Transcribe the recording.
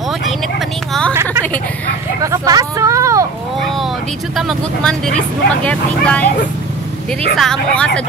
Oh, init pa ning oh. Makapaso. Oh, di jud ta magutman diri sa Dumaguete, guys. Diri sa amoa sa.